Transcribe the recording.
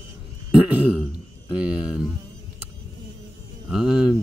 And I'm